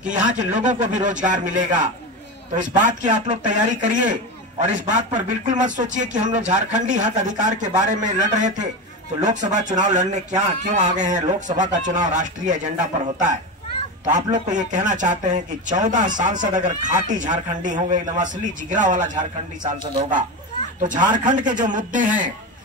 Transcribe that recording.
कि यहाँ के लोगों को भी रोजगार मिलेगा। तो इस बात की आप लोग तैयारी करिए और इस बात पर बिल्कुल मत सोचिए कि हम लोग झारखंडी हक अधिकार के बारे में लड़ रहे थे तो लोकसभा चुनाव लड़ने क्या क्यों आ गए हैं। लोकसभा का चुनाव राष्ट्रीय एजेंडा पर होता है। तो आप लोग को ये कहना चाहते हैं कि 14 सांसद अगर खाटी झारखंडी होंगे, एकदम असली जिगरा वाला झारखंडी सांसद होगा, तो झारखंड के जो मुद्दे हैं,